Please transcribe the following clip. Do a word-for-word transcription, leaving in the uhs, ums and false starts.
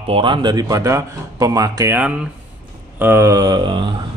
Laporan daripada pemakaian eh,